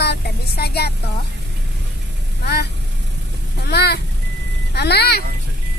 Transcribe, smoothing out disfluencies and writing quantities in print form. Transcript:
Tak bisa jatuh. Ma, Mama, Mama.